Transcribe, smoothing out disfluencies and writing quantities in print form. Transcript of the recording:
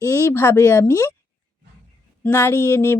এইভাবে আমি নাড়িয়ে নেব।